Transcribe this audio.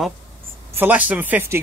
For less than 50